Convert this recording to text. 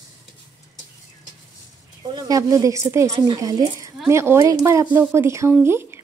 आप लोग देख सकते हैं ऐसे निकाले। मैं और एक बार आप लोगों को दिखाऊंगी।